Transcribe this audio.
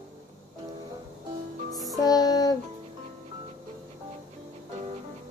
So.